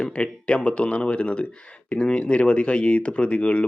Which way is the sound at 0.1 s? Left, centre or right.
Left.